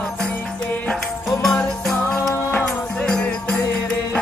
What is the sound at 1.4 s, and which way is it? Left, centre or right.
Music, centre.